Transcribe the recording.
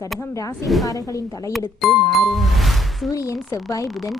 கடகம் ராசிக்காரர்களின் தலையெழுத்து மாறும். சூரியன், செவ்வாய், புதன்,